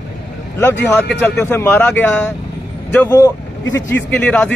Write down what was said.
Love जिहाद के चलते उसे मारा गया है। जब वो किसी चीज़ के लिए राजी।